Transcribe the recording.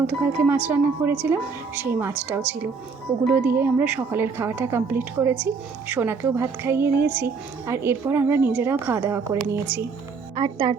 গতকালকে মাছ রান্না করেছিলাম, সেই মাছটাও ছিল। ওগুলো দিয়ে আমরা সকালের খাওয়াটা কমপ্লিট করেছি। সোনাকেও ভাত খাইয়ে দিয়েছি, আর এরপর আমরা নিজেরাও খাওয়া দাওয়া করে নিয়েছি। আর তার